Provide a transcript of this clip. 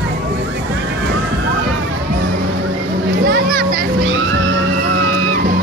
That's not that scary.